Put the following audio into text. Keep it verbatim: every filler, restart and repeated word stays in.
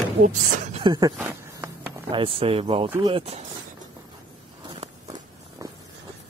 Oops. I say about that.